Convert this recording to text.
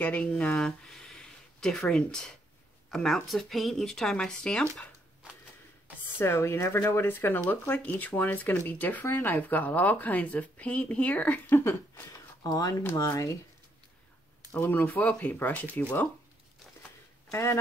Getting different amounts of paint each time I stamp. So you never know what it's going to look like. Each one is going to be different. I've got all kinds of paint here on my aluminum foil paintbrush, if you will. And